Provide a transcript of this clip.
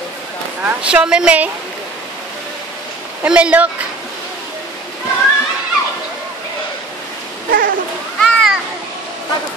Show Meme. Meme, look.